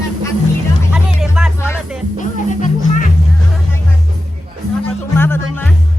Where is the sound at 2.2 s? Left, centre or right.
Left.